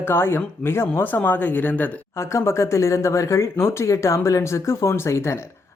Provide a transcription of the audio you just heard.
காயம் மிக மோசமாக இருந்தது. அக்கம் பக்கத்தில் இருந்தவர்கள் 108 ஆம்புலன்ஸுக்கு போன் செய்தனர்.